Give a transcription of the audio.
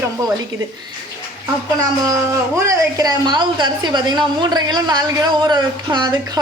ரொம்ப வலிக்குது. அப்போ நம்ம ஊற வைக்கிற மாவுக்கு அரிசி பார்த்திங்கன்னா 3.5 கிலோ 4 கிலோ ஊற வைப்போம். அது.